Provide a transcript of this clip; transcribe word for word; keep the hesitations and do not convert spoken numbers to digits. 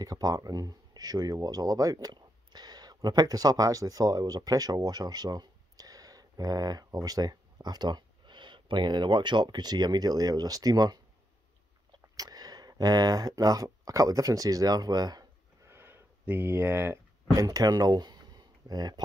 Take apart and show you what it's all about. When I picked this up, I actually thought it was a pressure washer, so uh, obviously after bringing it in the workshop, you could see immediately it was a steamer. Uh, now, a couple of differences there with the uh, internal uh,